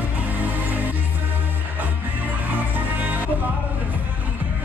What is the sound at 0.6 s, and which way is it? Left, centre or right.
Music, right.